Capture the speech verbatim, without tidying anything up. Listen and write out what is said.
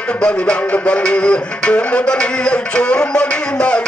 बजरंग बली के मुदरी चोर मनी।